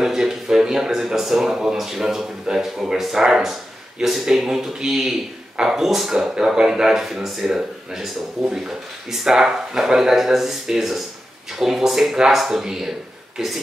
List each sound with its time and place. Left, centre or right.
0.0 s speech: centre